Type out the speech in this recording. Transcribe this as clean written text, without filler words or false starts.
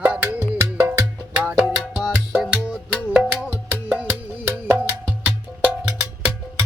রে, বাড়ির পাশে মধুমতি।